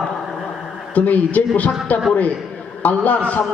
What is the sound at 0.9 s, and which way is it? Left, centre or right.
A man's voice, left.